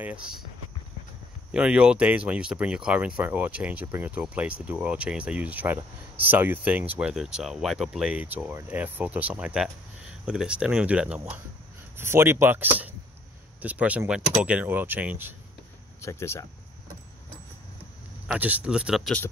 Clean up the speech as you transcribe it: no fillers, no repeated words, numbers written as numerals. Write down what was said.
Yes. You know, in the old days when you used to bring your car in for an oil change, you bring it to a place to do oil change. They usually try to sell you things, whether it's wiper blades or an air filter or something like that. Look at this. They don't even do that no more. For 40 bucks, this person went to go get an oil change. Check this out. I just lifted up just a